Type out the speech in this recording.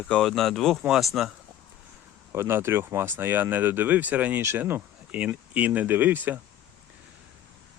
Така одна двохмасна, одна трьохмасна. Я не додивився раніше, ну і не дивився.